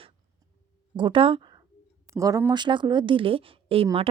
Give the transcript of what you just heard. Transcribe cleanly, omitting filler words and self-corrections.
গোটা গরম মশলাগুলো দিলে এই মাটন।